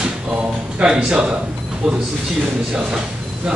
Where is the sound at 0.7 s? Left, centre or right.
Centre.